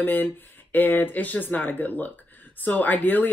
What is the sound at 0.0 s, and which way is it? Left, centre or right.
Speech, left.